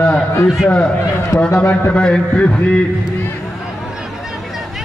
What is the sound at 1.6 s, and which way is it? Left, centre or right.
Speech, left.